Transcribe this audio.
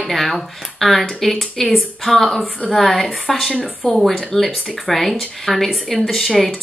Now, and it is part of the Fashion Forward lipstick range, and it's in the shade